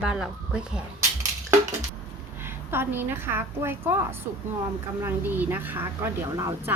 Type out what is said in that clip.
บ้านเรากล้วยแขก ตอนนี้นะคะกล้วยก็สุกงอมกำลังดีนะคะ ก็เดี๋ยวเราจะ